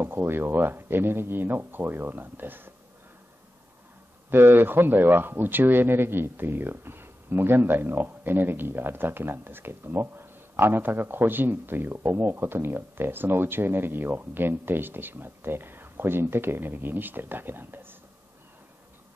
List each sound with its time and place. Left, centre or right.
0.0 s speech: right
4.3 s speech: right